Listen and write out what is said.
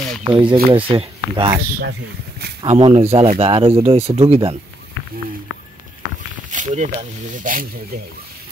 তো এই যেগুলো হচ্ছে ঘাস, আমন হচ্ছে আলাদা, আর ওই যেটা হচ্ছে ডুগি ধান।